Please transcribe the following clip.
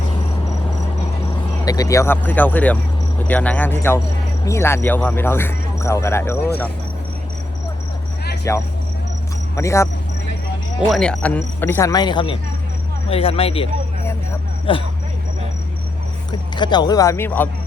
แต่ก๋วยเตี๋ยวครับ คือเก่าคือเดิมก๋วยเตี๋ยวหนางานคือเก่ามีร้านเดียวความพี่น้อง เขาก็ได้โอ้ยเนาะ เดี๋ยว สวัสดีครับ โอ้อันนี้อันออดิชั่นไหมนี่ครับนี่ ออดิชั่นไหมดิ แม่นครับ เขาเจ้าคือว่ามีเอา